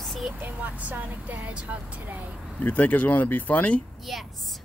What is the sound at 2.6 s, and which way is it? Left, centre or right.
Speech, left.